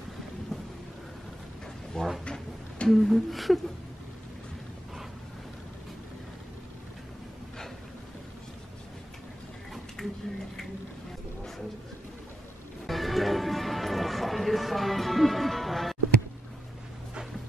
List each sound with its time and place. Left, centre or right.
0.5 s thunder: centre
2.2 s drawer open or close: centre
2.9 s a sound: centre
10.0 s music: centre
12.8 s music: centre